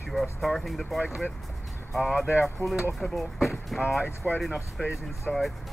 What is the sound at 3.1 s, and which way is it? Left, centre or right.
Speech, centre.